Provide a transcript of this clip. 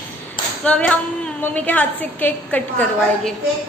तो अभी हम मम्मी के हाथ से केक कट करवाएंगे।